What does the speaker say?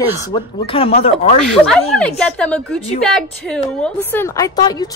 Kids, what kind of mother are you? I want to get them a Gucci bag too. Listen, I thought you